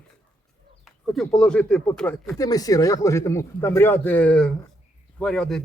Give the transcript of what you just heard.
Хотів положити по краю. І тими сіра, як ложитиму? Там ряд, два ряди.